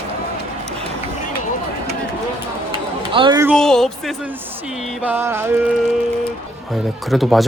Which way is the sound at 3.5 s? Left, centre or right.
Centre.